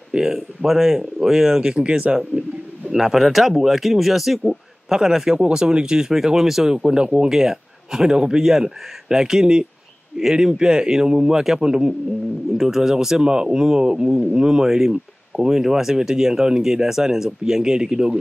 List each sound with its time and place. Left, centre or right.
0.1 s speech: centre
1.7 s a man's voice: centre
2.9 s speech: centre